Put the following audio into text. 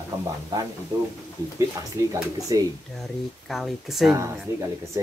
Kembangkan itu bibit asli Kaligesing. Dari Kaligesing. Nah, asli Kaligesing.